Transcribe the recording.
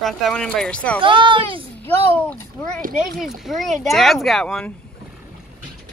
Brought that one in by yourself. They just bring it down. Dad's got one.